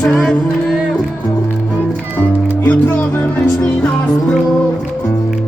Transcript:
Jutro wymyśli nas próg.